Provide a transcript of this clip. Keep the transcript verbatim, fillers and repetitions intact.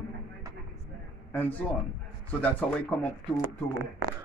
And so on. So that's how I come up to, to.